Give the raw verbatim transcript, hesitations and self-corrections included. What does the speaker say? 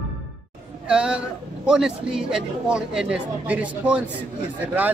Uh, honestly and in all earnest, the response is rather.